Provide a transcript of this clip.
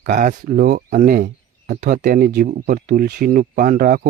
ઘાસ લો અને અથવા તેની જીભ ઉપર તુલસીનું પાન રાખો.